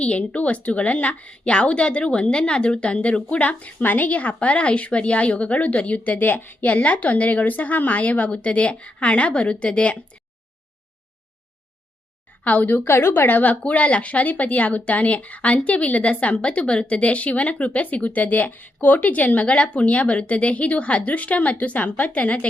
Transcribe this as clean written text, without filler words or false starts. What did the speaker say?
8 ವಸ್ತುಗಳನ್ನು ಯಾವುದಾದರೂ ಒಂದನ್ನಾದರೂ ತಂದರೂ ಕೂಡ ಮನೆಗೆ ಅಪಾರ ಐಶ್ವರ್ಯ ಯೋಗಗಳು ದೊರೆಯುತ್ತದೆ. ಎಲ್ಲ ತೊಂದರೆಗಳು ಸಹ ಮಾಯವಾಗುತ್ತದೆ, ಹಣ ಬರುತ್ತದೆ. ಹೌದು, ಕಡು ಬಡವ ಕೂಡ ಲಕ್ಷಾಧಿಪತಿಯಾಗುತ್ತಾನೆ. ಅಂತ್ಯವಿಲ್ಲದ ಸಂಪತ್ತು ಬರುತ್ತದೆ, ಶಿವನ ಕೃಪೆ ಸಿಗುತ್ತದೆ, ಕೋಟಿ ಜನ್ಮಗಳ ಪುಣ್ಯ ಬರುತ್ತದೆ. ಇದು ಅದೃಷ್ಟ ಮತ್ತು ಸಂಪತ್ತನ್ನು.